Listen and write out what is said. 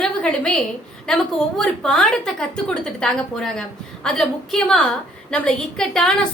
உறவுகளுமே நமக்கு ஒவ்வொரு பாடத்தை கத்து கொடுத்துட்டு தாங்க போறாங்க. அதுல முக்கியமா நம்மள இக்கட்டான